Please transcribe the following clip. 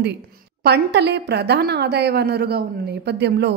పంటలే ప్రధాన ఆదాయ వనరుగా ఉన్న నేపథ్యంలో.